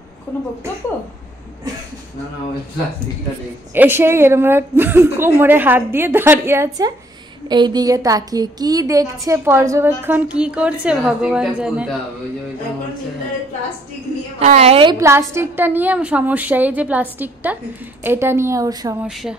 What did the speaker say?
কোনো বক্তব্য? না না, ওই প্লাস্টিকটা দেখছি। এসেই এরম কোমরে হাত দিয়ে দাঁড়িয়ে আছে, এইদিকে তাকিয়ে কি দেখছে, পর্যবেক্ষণ কি করছে ভগবান জানে। হ্যাঁ, এই প্লাস্টিকটা নিয়ে সমস্যা, এই যে প্লাস্টিকটা, এটা নিয়ে ওর সমস্যা।